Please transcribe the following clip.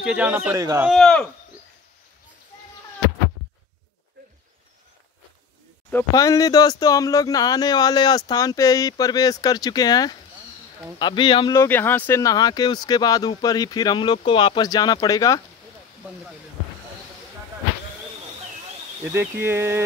नीचे जाना पड़ेगा। तो फाइनली दोस्तों हम लोग नहाने वाले स्थान पे ही प्रवेश कर चुके हैं। अभी हम लोग यहाँ से नहा के उसके बाद ऊपर ही फिर हम लोग को वापस जाना पड़ेगा। ये देखिए।